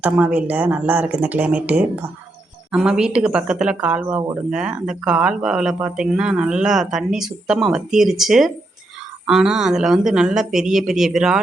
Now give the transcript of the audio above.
சுத்தமாகவே இல்லை. நல்லா இருக்குது இந்த கிளைமேட்டு. நம்ம வீட்டுக்கு பக்கத்தில் கால்வா ஓடுங்க. அந்த கால்வாவில் பார்த்திங்கன்னா நல்லா தண்ணி சுத்தமாக வற்றிருச்சு. ஆனால் அதில் வந்து நல்லா பெரிய பெரிய விரால்.